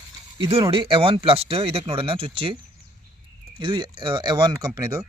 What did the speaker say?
ಇದು ನೋಡಿ ಎವಾನ್ ಪ್ಲಾಸ್ಟ್. ಇದಕ್ಕೆ ನೋಡೋಣ ಚುಚ್ಚಿ. ಇದು ಎವಾನ್ ಕಂಪ್ನಿದು.